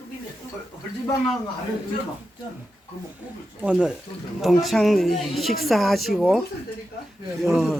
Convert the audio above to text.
헐지방항 하면 오늘 동창리 식사하시고.